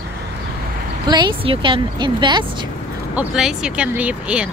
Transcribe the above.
Place you can invest or place you can live in.